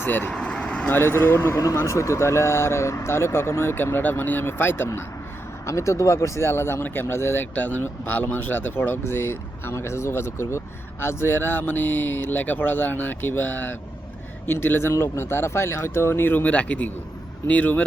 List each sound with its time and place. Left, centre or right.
0.0 s speech: left
0.3 s vehicle: centre
0.9 s speech: left
1.7 s speech: left
5.6 s speech: left
7.5 s speech: left